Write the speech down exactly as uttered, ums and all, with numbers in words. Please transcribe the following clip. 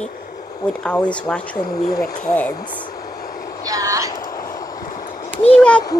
Would always watch when we were kids. Yeah. Miracle.